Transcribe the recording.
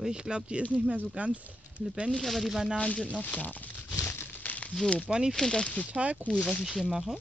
Ich glaube, die ist nicht mehr so ganz lebendig, aber die Bananen sind noch da. So, Bonnie findet das total cool, was ich hier mache.